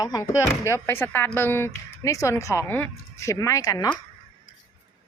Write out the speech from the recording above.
ของเครื่องเดี๋ยวไปสตาร์ทเบิงในส่วนของเข็มไมล์กันเนาะ